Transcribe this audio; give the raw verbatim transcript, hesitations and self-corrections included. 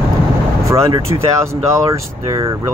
For under two thousand dollars, they're really